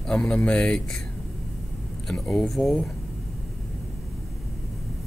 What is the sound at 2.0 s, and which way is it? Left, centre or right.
Speech, centre.